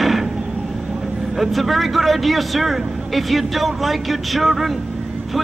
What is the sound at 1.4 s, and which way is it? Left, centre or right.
Speech, centre.